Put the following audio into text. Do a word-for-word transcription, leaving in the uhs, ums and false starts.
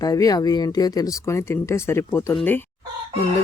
అవి అవి ఏంటియో తెలుసుకొని తింటే సరిపోతుంది. ముందుగా.